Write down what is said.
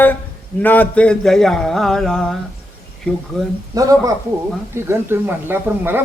नाथ दयाळा सुख. ना ना बापू, ती गण तुम्ही म्हणला, पण मला.